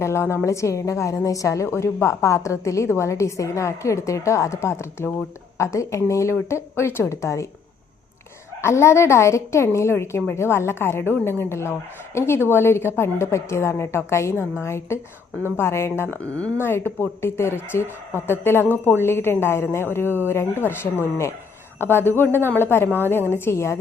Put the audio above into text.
നമ്മൾ ചെയ്യേണ്ട കാര്യം എന്ന് വെച്ചാൽ ഒരു പാത്രത്തിൽ ഇതുപോലെ ഡിസൈനാക്കി എടുത്തിട്ട് അത് പാത്രത്തിലോട്ട് അത് എണ്ണയിലോട്ട് ഒഴിച്ചു കൊടുത്താൽ മതി. അല്ലാതെ ഡയറക്റ്റ് എണ്ണയിൽ ഒഴിക്കുമ്പോൾ വല്ല കരടും ഉണ്ടെങ്കിണ്ടല്ലോ, എനിക്കിതുപോലെ ഒരിക്കൽ പണ്ട് പറ്റിയതാണ് കേട്ടോ. കൈ നന്നായിട്ട് ഒന്നും പറയണ്ട, നന്നായിട്ട് പൊട്ടിത്തെറിച്ച് മൊത്തത്തിൽ അങ്ങ് പൊള്ളിയിട്ടുണ്ടായിരുന്നേ ഒരു 2 വർഷം മുന്നേ. അപ്പോൾ അതുകൊണ്ട് നമ്മൾ പരമാവധി അങ്ങനെ ചെയ്യാതെ.